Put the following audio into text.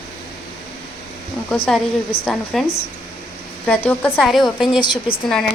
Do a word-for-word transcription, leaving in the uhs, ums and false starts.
ఇంకో శారీ చూపిస్తాను ఫ్రెండ్స్. ప్రతి ఒక్క శారీ ఓపెన్ చేసి చూపిస్తున్నాను.